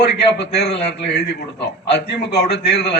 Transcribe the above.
கோரிக்கையா அப்ப தேர்தல் நேரத்தில் எழுதி கொடுத்தோம். அது திமுகவோட தேர்தல்.